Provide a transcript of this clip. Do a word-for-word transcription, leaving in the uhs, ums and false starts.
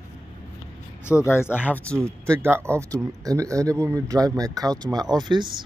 So guys, I have to take that off to en- enable me drive my car to my office.